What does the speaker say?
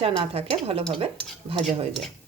না থাকে, ভালোভাবে ভাজা হয়ে যায়।